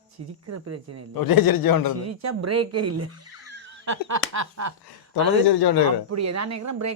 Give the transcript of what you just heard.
சிரிக்கிற பிரச்சனை இல்லை. ஒரே சிரிச்சு கொண்டு சிரிச்சா பிரேக்கே இல்லை. தொடர்ந்து சிரிச்சு கொண்டு. அப்படி நான் நினைக்கிறேன் பிரேக்.